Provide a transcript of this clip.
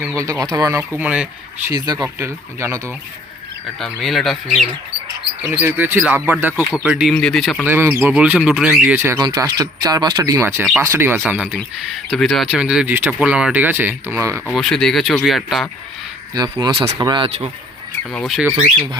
বলতে কথা বলানো খুব মানে সিজদা ককটেল, জানো তো, একটা মেল একটা ফিমেল। তো নিচে দেখতে পাচ্ছি লাভবার, দেখো খোপের ডিম দিয়ে দিয়েছে। আপনাদের আমি বলছিলাম দুটো ডিম দিয়েছে, এখন 4-5টা ডিম আছে, 5টা ডিম আছে সামথিং। তো ভিতরে আছে, আমি ডিস্টার্ব করলাম না, ঠিক আছে? তোমরা অবশ্যই দেখেছো বিয়ারটা, যারা পুরোনো সাবস্ক্রাইবার আছো, আমি অবশ্যই আপনাদের।